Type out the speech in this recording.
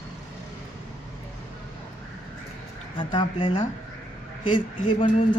आता आपल्याला हे बनवून.